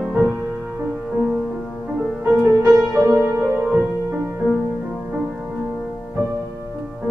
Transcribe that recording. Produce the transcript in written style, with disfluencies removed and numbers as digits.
(no speech)